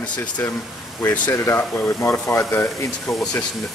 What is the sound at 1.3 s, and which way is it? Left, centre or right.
Speech, left.